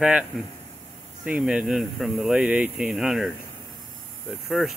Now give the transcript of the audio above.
Patton steam engine from the late 1800s. But first